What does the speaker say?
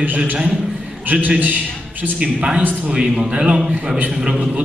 Życzeń życzyć wszystkim Państwu i modelom, abyśmy w roku